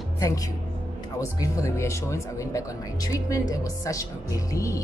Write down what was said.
Thank you. I was grateful for the reassurance. I went back on my treatment. It was such a relief.